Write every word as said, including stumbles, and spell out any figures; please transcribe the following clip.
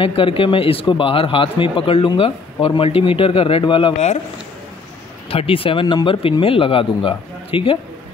करके मैं इसको बाहर हाथ में ही पकड़ लूँगा और मल्टीमीटर का रेड वाला वायर सैंतीस नंबर पिन में लगा दूंगा, ठीक है।